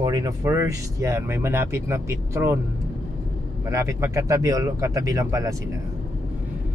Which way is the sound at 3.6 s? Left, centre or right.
Centre.